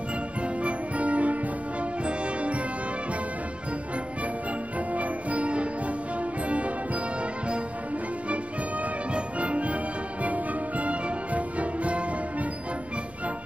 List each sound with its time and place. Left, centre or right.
0.4 s music: right
4.9 s music: right
9.1 s music: right